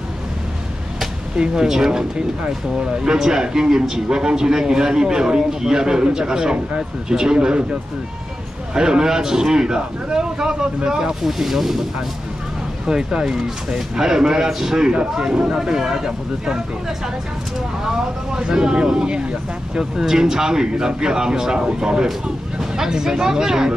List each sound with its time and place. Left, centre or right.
1.5 s a man's voice: centre
8.7 s a man's voice: right
11.2 s speech: centre
12.8 s a man's voice: right
14.9 s a man's voice: right
17.8 s a man's voice: right
19.8 s a man's voice: centre